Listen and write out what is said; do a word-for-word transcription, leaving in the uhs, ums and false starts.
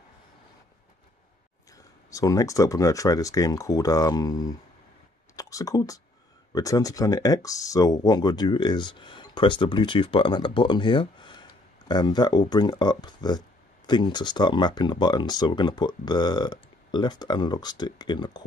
So next up, we're gonna try this game called, um, what's it called? Return to Planet X. So what I'm gonna do is press the Bluetooth button at the bottom here, and that will bring up the thing to start mapping the buttons. So we're gonna put the left analog stick in the corner.